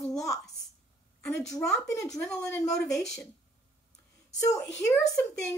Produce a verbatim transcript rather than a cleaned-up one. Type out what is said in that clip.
Loss and a drop in adrenaline and motivation. So here are some things.